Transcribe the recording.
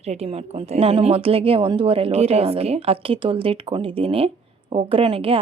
Ready ಮಾಡ್ಕೊತಾ. ನಾನು ಮೊದಲಿಗೆ 1.5 ಲೋಟ ಅಕ್ಕಿ ತೊಳೆದಿಟ್ಕೊಂಡಿದ್ದೀನಿ. ಒಗ್ಗರಣೆಗೆ.